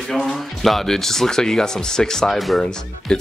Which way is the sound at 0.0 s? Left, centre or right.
Centre.